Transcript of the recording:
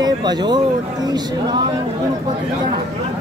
भजो 30 नाम गुणपति जना।